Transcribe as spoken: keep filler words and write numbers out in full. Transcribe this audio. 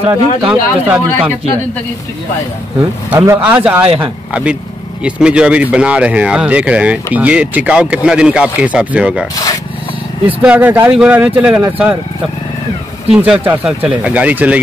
दूसरा दिन काम दूसरा आदमी काम किया। हम लोग आज आए हैं। अभी इसमें जो अभी बना रहे हैं आप हाँ, देख रहे हैं कि हाँ। ये टिकाऊ कितना दिन का आपके हिसाब से होगा? इस पे अगर गाड़ी घोड़ा नहीं चलेगा ना सर, तो तीन साल चार साल चलेगा। गाड़ी चलेगी।